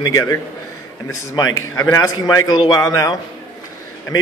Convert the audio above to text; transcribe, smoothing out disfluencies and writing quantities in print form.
Together, and this is Mike. I've been asking Mike a little while now, and maybe